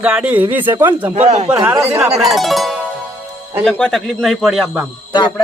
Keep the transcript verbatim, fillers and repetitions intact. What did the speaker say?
ગાડી એવી છે કોણ જમ્પર બમ્પર હારા છે ને આપણે, એટલે કોઈ તકલીફ નહીં પડી આપવામાં. તો આપણે.